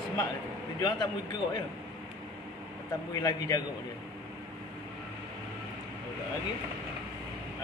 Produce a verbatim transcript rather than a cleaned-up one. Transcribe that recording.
Semak tu. Tujuan tak mau gerak je. Tak mau lagi jarak dia. Oh, tak lagi.